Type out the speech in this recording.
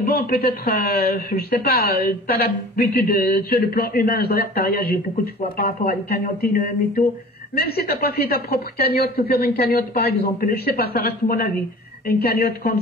Bon, peut-être, je sais pas, t'as l'habitude, sur le plan humain, c'est-à-dire t'as réagi beaucoup de fois par rapport à les cagnottes et tout. Même si t'as pas fait ta propre cagnotte, tu fais une cagnotte, par exemple, je sais pas, ça reste mon avis. Une cagnotte comme